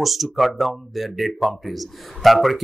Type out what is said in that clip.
To cut down their dead palm trees. তারপরে।